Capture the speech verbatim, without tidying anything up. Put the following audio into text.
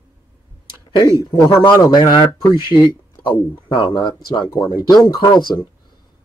Hey, well, Hermano, man, I appreciate... Oh, no, no, it's not Gorman. Dylan Carlson.